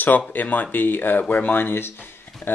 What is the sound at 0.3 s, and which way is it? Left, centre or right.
Speech, left.